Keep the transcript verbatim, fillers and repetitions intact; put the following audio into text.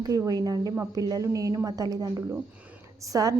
పోయినా అండి మా పిల్లలు, నేను, మా తల్లిదండ్రులు. సార్.